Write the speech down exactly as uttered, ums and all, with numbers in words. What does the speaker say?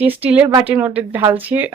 স্টিলের বাটির মধ্যে ঢালছি।